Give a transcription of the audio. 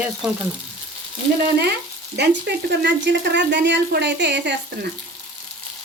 వేసుకుంటున్నాం. ఇందులోనే దంచి పెట్టుకున్న జీలకర్ర ధనియాల పొడి అయితే వేసేస్తున్నా.